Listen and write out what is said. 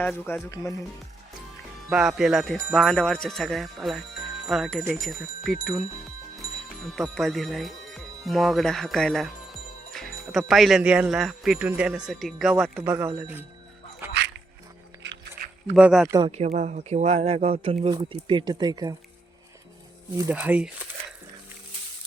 अजूक अजूक म्हणून बा आपल्याला ते बांधावरच्या सगळ्या पलाट्या द्यायच्या आता पिटून. आणि पप्पा दिलाय मोगडा हाकायला. आता पहिल्यांदा यांना पेटून देण्यासाठी गवात बघावं लागेल. बघा आता ओके बा, ओके वाळ्या गावातून बघू ती पेटत आहे का. इथं हाय.